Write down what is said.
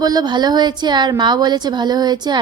বললো ভালো হয়েছে, আর মাও বলেছে ভালো হয়েছে।